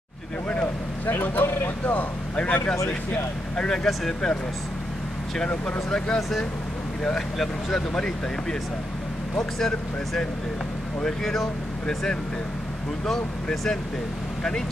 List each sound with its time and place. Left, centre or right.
1.0 s speech: left
1.9 s speech: left
3.5 s speech: centre
5.9 s speech: centre
9.6 s speech: centre
13.0 s speech: centre